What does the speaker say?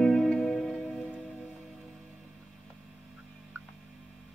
(no speech)